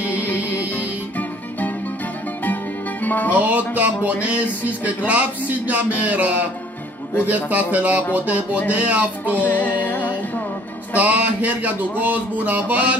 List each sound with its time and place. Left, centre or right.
0.1 s music: left
3.3 s speech: right
9.3 s music: left
11.0 s speech: right